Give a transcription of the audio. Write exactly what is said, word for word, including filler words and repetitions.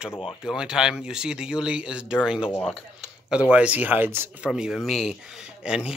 The walk. The only time you see the Yuli is during the walk. Otherwise, he hides from even me, and he.